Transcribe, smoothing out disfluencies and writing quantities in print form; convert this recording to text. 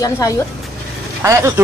Sayur. Kayak itu.